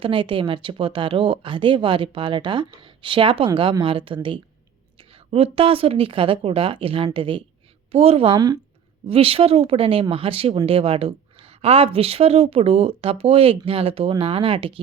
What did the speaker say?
అయితే మర్చిపోతారో అదే వారి పాలట శాపంగా మారుతుంది. వృత్తాసురుని కథ కూడా ఇలాంటిది. పూర్వం విశ్వరూపుడనే మహర్షి ఉండేవాడు. ఆ విశ్వరూపుడు తపోయజ్ఞాలతో నానాటికి